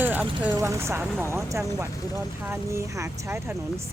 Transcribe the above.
อำเภอวังสามหมอจังหวัดอุดรธานีหากใช้ถนน